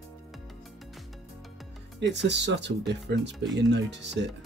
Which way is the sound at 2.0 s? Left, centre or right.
Right.